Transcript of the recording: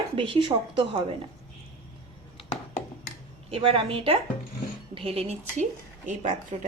বেশি শক্ত হবে না। এবার আমি এটা ঢেলে নিচ্ছি এই পাত্রটা।